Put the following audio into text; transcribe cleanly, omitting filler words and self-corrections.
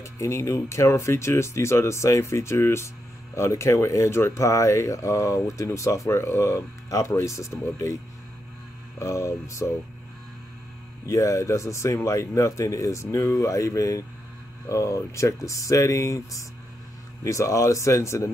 Any new camera features? These are the same features that came with Android Pie with the new software operating system update. So yeah, it doesn't seem like nothing is new. I even checked the settings. These are all the settings in the